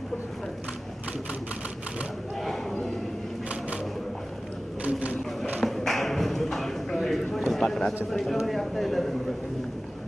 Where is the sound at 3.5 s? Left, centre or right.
Right.